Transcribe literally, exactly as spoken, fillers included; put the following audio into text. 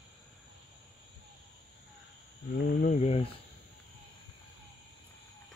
I don't know, guys.